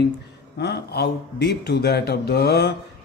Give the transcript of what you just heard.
Out deep to that of the.